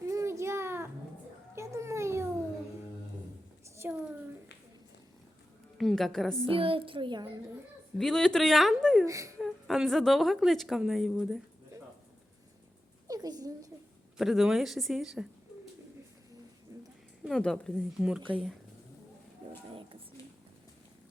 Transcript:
Ну, я думаю, що Яка краса. Білою трояндою. Білою трояндою? А не задовга кличка в неї буде. Якось інше. Придумаєш щось інше? Ну, добре, як муркає. Можна якось.